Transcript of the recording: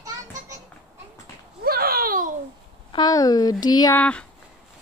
Whoa! Oh dear.